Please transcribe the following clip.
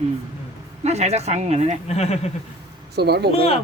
น่าใช้สักครั้งเหมือนกันนะเนี่ย สวัสดบวก เมื่อ